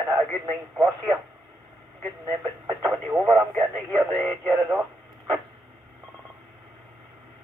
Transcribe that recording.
A good 9 plus here. Good, but 20 over I'm getting it here, Gerard.